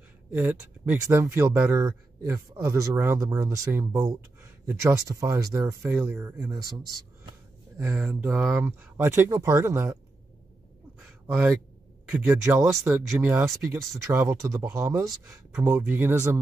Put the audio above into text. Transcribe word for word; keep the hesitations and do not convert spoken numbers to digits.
It makes them feel better if others around them are in the same boat. It justifies their failure, in essence. And um, I take no part in that. I could get jealous that Jimmy Aspie gets to travel to the Bahamas, promote veganism.